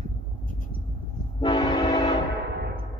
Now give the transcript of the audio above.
(no speech)